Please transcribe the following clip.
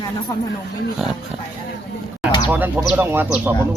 นครพนมไม่มีตังค์ไปอะไรก็ไม่รู้ เพราะนั้นผมก็ต้องมาตรวจสอบผม